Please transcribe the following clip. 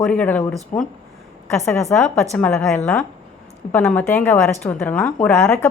பொரிகடலை ஒரு ஸ்பூன், கசகசா, பச்சை மிளகாய் எல்லாம். இப்போ நம்ம தேங்காய் அரைச்சிட்டு வந்துடலாம். ஒரு அரை கப்.